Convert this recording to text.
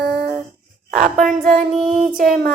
आपण जनीचे.